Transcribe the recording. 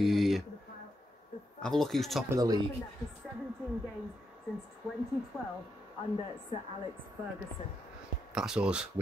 Have a look who's top of the league. After 17 games since 2012 under Sir Alex Ferguson. That's us.